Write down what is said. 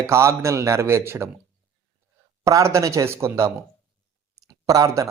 ఆజ్ఞలు నెరవేర్చడము. ప్రార్థన చేసుకుందాము. ప్రార్థన.